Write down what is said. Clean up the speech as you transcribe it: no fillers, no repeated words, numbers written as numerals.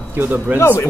Theodor Brent's No,